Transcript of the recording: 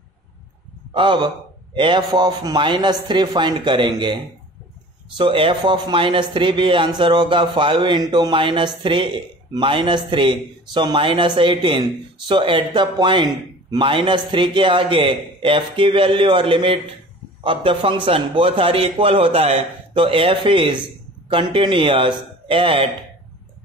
अब f of -3 find करेंगे। सो f of -3 भी आंसर होगा 5 into -3 -3, so -18। So at the point -3 के आगे f की वैल्यू और limit of the function both are equal होता है, तो f is continuous at.